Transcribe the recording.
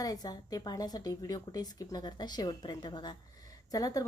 करायचा ते पाहण्यासाठी व्हिडिओ कुठे स्किप न करता शेवटपर्यंत बघा. चला तर.